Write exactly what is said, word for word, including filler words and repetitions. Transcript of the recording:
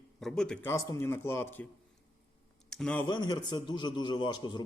робити кастомні накладки. На Avenger це дуже-дуже важко зробити.